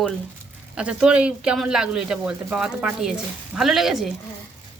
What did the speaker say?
বল। আচ্ছা, তোর এই কেমন লাগলো এটা বলতে? বাবা তো পাঠিয়েছে, ভালো লেগেছে? হ্যাঁ।